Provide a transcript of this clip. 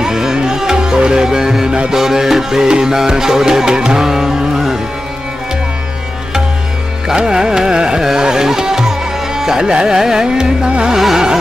तोरे बिना तोरे बिना तोरे बिना कलना।